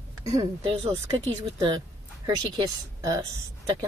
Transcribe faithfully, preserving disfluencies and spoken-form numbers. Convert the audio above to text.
There's those cookies with the Hershey Kiss uh, stuck in.